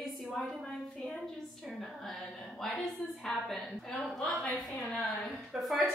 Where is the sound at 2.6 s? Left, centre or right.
Centre.